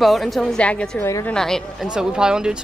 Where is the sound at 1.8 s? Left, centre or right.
Centre.